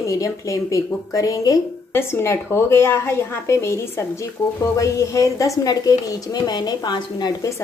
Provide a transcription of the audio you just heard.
Medium flame पे cook करेंगे। 10 minute हो गया है। यहाँ पे मेरी सब्जी कुक हो गई है। 10 मिनट के बीच में मैंने 5 मिनट पे।